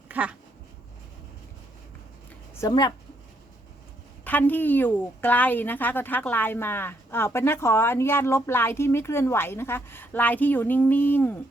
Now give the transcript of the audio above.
ค่ะ สำหรับ ท่านที่อยู่ไกลนะคะ ก็ทักไลน์มาป้านาขออนุญาตลบไลน์ที่ไม่เคลื่อนไหวนะคะไลน์ที่อยู่นิ่งๆ